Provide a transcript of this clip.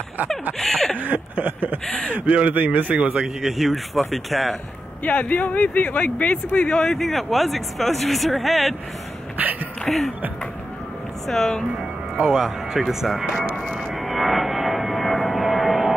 The only thing missing was like a huge fluffy cat. Yeah, the only thing, like basically the only thing that was exposed was her head. So. Oh wow, check this out.